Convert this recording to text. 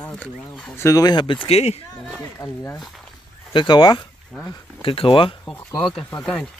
Su kub'ij, apitzki? Calidad. Ke kawaj? ¿Ah? Ke kawaj? Joq coca, pa cancha.